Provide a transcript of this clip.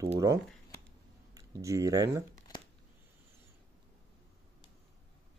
Turo, Jiren.